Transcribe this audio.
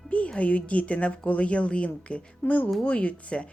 Бігають діти навколо ялинки, милуються.